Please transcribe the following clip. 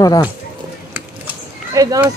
Ora.